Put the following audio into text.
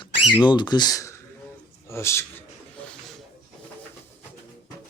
Kız ne oldu kız? Aşk.